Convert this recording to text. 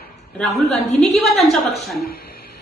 राहुल गांधींनी किंवा त्यांच्या पक्षाने.